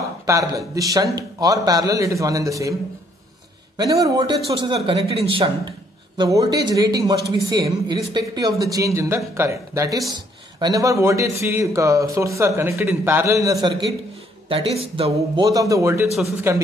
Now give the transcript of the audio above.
parallel. This shunt or parallel, it is one and the same. Whenever voltage sources are connected in shunt, the voltage rating must be same irrespective of the change in the current. That is, whenever voltage sources are connected in parallel in a circuit, that is, the both of the voltage sources can be